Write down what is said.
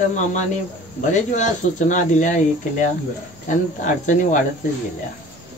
मामाने बरेच वेळा सूचना दिल्या, हे केल्या, त्यानंतर अडचणी वाढतच गेल्या.